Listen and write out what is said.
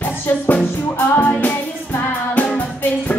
That's just what you are, yeah, you smile on my face.